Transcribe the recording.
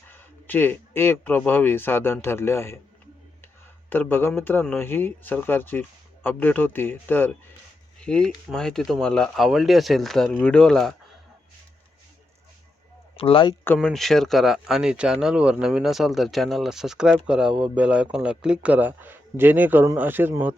चे एक प्रभावी साधन ठरले आहे. तर बघा मित्रांनो, ही सरकारची अपडेट होती. तर ही माहिती तुम्हाला आवडली असेल तर व्हिडिओला like, comment, share करा आणि चॅनलवर नवीन असाल तर चॅनलला सबस्क्राईब करा व बेल आयकॉनला क्लिक करा, जेणेकरून असेच महत्त्व.